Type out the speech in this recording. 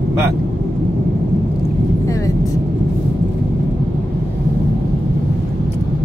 Bak. Evet.